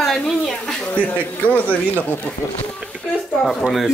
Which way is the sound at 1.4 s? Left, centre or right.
Left.